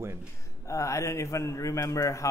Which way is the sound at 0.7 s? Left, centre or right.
Left.